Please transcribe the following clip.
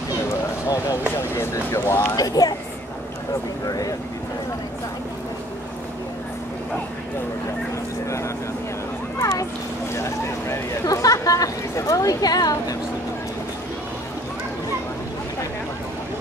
To the end of July. Yes. That'll be great. Bye. Holy cow.